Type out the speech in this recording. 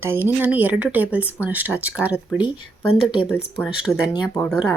ಇದ್ದೀನಿ. ನಾನು 2 ಟೇಬಲ್ ಸ್ಪೂನಷ್ಟು ಅಚ್ಕಾರದ ಪುಡಿ, 1 ಟೇಬಲ್ ಸ್ಪೂನಷ್ಟು ಧನಿಯಾ ಪೌಡರು.